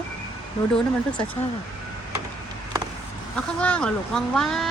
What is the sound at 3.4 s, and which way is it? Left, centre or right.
Speech, centre.